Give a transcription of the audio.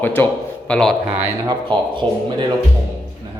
กระจกประหลอดหายนะครับ ขอบคมไม่ได้ลบคมนะฮะ